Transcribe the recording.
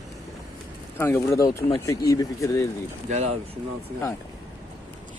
Kanka, burada oturmak pek iyi bir fikir değildi gibi. Gel abi, şunun altına. Kanka.